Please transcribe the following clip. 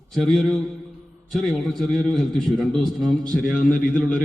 വളരെ ചെറിയൊരു health issue, 2 ദിവസത്തിനകം ശരിയാകുന്ന രീതിയിലുള്ളൊരു.